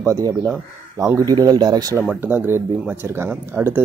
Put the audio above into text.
பார்த்தீங்க அப்படின்னா லாங்கிடியூடினல் டைரக்ஷனில் மட்டும்தான் கிரேட் பீம் வச்சுருக்காங்க. அடுத்தது.